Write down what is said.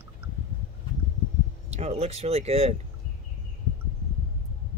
Oh, it looks really good.